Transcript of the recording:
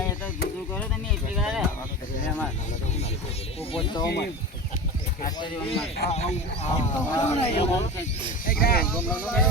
એ તો જુદું કરો તમે એટલી વાર.